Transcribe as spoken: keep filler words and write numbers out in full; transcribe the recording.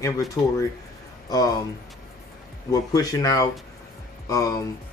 Inventory. Um, we're pushing out um,